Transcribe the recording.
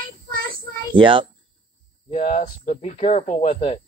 Yep. Yes, but be careful with it.